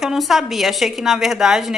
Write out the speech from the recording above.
Eu não sabia, achei que na verdade, né,